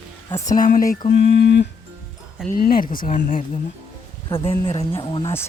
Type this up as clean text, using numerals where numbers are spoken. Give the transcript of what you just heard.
അസ്സലാമു അലൈക്കും. എല്ലാവർക്കും സുഖമാണെന്ന് കരുതുന്നു. ഹൃദയം നിറഞ്ഞ.